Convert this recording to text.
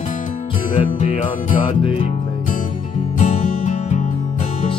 to that neon god they made. And the